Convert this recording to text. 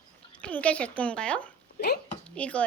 이게 제 건가요? 네? 이거요.